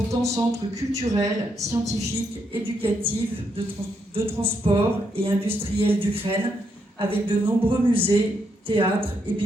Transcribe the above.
Important centre culturel, scientifique, éducatif, de transport et industriel d'Ukraine, avec de nombreux musées, théâtres et